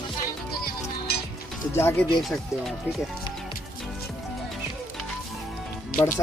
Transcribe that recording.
तो जाके देख सकते हो आप, ठीक है। बरसा।